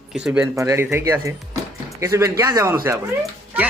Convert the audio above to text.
કિશુબેન પણ રેડી થઈ ગયા છે. કિશુબેન, ક્યાં જવાનું છે આપણે? ક્યાં?